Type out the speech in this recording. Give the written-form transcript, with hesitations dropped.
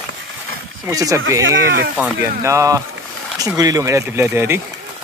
المتتبعين les fans ديالنا، شنو تقولي لهم على هاد البلاد هادي؟